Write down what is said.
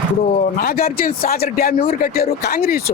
ఇప్పుడు నాగార్జున సాగర్ డ్యామ్ ఎవరు కట్టారు? కాంగ్రెస్.